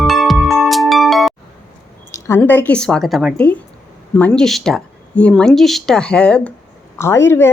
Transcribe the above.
అందరికీ స్వాగతం అండి. మంజిష్ట, ఈ మంజిష్ట హెర్బ్ ఆయుర్వేద.